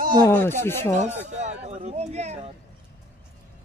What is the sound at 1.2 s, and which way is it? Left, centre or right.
Speech, right.